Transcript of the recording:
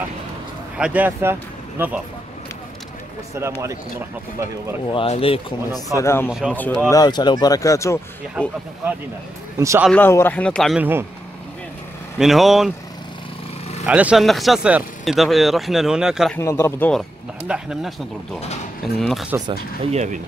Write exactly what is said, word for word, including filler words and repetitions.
حداثة، نظافة. والسلام عليكم ورحمة الله وبركاته. وعليكم السلام ورحمة الله تعالى وبركاته. في حلقة قادمة إن شاء الله. وراح نطلع من هون، من هون علشان نختصر. إذا رحنا لهناك راح نضرب دورة. نحن لا، إحنا بدناش نضرب دورة، نختصر. هيا بنا.